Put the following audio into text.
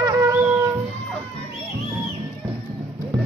(no speech)